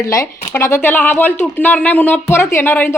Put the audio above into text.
पण आता त्याला हा बॉल तुटणार नाही म्हणून परत येणार आणि तो.